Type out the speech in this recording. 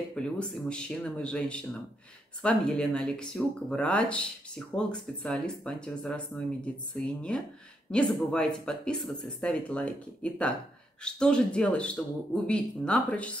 Плюс и мужчинам, и женщинам. С вами Елена Алексюк, врач, психолог, специалист по антивозрастной медицине. Не забывайте подписываться и ставить лайки. Итак, что же делать, чтобы убить напрочь